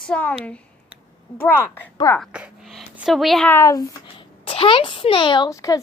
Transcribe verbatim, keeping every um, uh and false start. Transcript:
Um, Brock. Brock. So we have ten snails, because